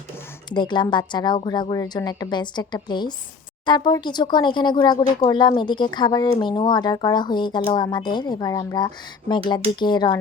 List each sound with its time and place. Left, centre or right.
0.5 s speech: centre